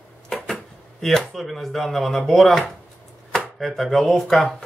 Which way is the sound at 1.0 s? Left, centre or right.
Centre.